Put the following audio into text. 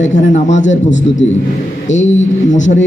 এখানে নামাজের প্রস্তুতি। এই মশারি।